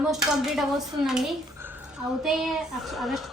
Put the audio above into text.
Almost complete అవ్వస్తుందండి. అవుతే August.